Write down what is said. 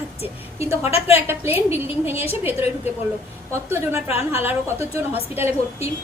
থাকছে, কিন্তু হঠাৎ করে একটা প্লেন বিল্ডিং ভেঙে এসে ভেতরে ঢুকে পড়লো। কতজনের প্রাণ হারালো, কতজন হসপিটালে ভর্তি।